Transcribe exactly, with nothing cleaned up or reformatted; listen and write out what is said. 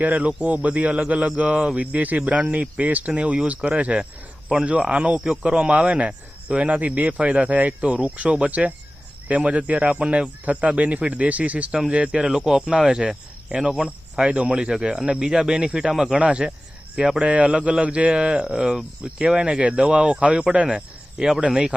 અત્યારે લોકો બધી અલગ અલગ વિદેશી બ્રાન્ડની પેસ્ટને એવું યુઝ કરે છે, પણ જો આનો ઉપયોગ કરવામાં આવે ને તો એનાથી બે ફાયદા થાય. એક તો વૃક્ષો બચે, તેમજ અત્યારે આપણને થતા બેનિફિટ દેશી સિસ્ટમ જે અત્યારે લોકો અપનાવે છે એનો પણ ફાયદો મળી શકે. અને બીજા બેનિફિટ આમાં ઘણા છે કે આપણે અલગ અલગ જે કહેવાય ને કે દવાઓ ખાવી પડે ને એ આપણે નહીં.